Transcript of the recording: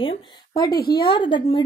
But here that